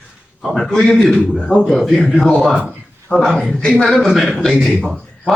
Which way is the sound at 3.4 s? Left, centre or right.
Centre.